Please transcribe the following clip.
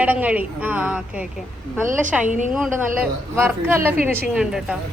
ഇടങ്ങഴി. ആ, okay okay. നല്ല ഷൈനിങ്ങും ഉണ്ട്, നല്ല വർക്ക്, നല്ല ഫിനിഷിംഗ് ഉണ്ട് കേട്ടോ.